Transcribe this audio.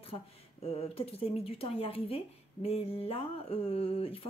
Peut-être vous avez mis du temps à y arriver, mais là, il faut